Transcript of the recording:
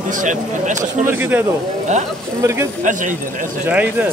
اش المرقد هادو؟ ها؟ المرقد؟ عزعيدان. جعيدان.